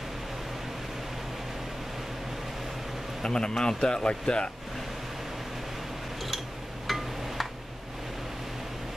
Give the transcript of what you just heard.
I'm going to mount that like that.